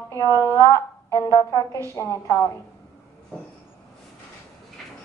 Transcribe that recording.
Viola and the Turkish in Italy.